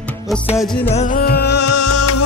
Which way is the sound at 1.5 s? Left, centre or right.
Left.